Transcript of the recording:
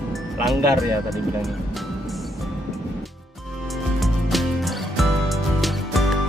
Langgar ya tadi bilangnya.